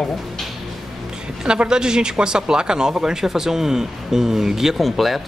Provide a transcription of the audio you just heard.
Na verdade, a gente com essa placa nova, agora a gente vai fazer um guia completo.